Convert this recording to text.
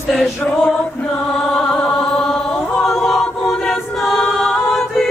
Стежок на голову не знати.